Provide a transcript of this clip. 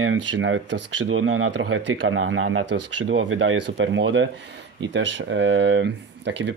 Wiem, czy nawet to skrzydło, no ona trochę tyka na to skrzydło, wydaje super młode i też takie.